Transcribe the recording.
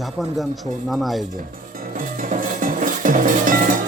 ঝাপান গান সহ নানা আয়োজন।